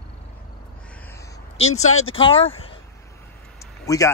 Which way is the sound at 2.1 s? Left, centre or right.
Centre.